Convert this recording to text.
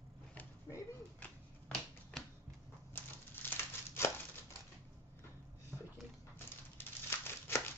Maybe? Thicken.